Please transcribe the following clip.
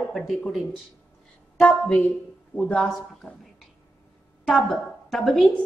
But they couldn't. तब वे उदास होकर बैठे. तब, तब means.